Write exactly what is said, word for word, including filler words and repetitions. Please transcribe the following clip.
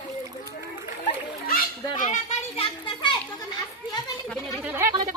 তাড়াতাড়ি ডাকতেছে, তোকে নাচতে হবে।